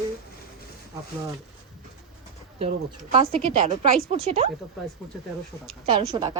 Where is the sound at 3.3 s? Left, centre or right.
Right.